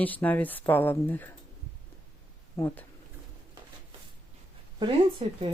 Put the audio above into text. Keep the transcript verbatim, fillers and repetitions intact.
Ніч навіть спала в них. От. В принципі,